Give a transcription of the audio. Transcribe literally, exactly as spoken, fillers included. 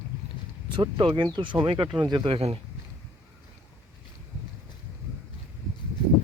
ছোট্ট কিন্তু সময় কাটানো যেত এখানে।